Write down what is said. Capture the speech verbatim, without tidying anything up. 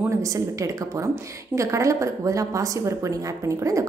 மூணு விசில் விட்டு எடுக்க போகிறோம். இங்கே கடலைப்பருப்பு பதிலாக பாசி பருப்பு நீங்கள் ஆட் பண்ணி கூட இந்த